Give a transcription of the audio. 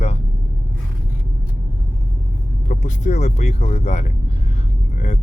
Да. Пропустили, поїхали далі.